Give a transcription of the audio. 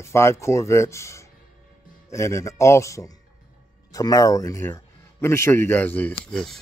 5 Corvettes and an awesome Camaro in here. Let me show you guys this.